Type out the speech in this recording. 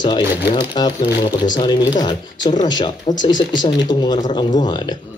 Ay nag-ramp up ng mga pagsasanay militar sa Russia at sa isa't isa nitong mga nakaraang buwan.